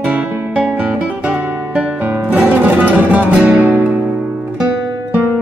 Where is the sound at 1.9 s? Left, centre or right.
Right.